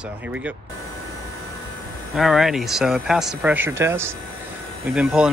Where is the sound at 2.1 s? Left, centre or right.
Centre.